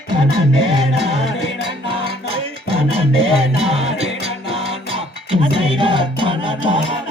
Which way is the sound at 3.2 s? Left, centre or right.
Right.